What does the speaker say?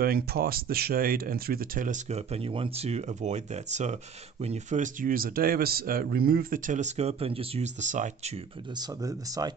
Going past the shade and through the telescope, and you want to avoid that. So when you first use a Davis, remove the telescope and just use the sight tube. The sight